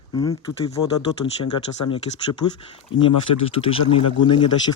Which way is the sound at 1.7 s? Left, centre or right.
Left.